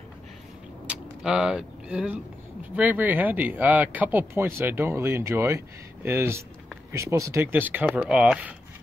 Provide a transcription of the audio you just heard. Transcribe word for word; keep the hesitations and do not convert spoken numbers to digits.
Uh, very, very handy. Uh, a couple of points that I don't really enjoy is you're supposed to take this cover off.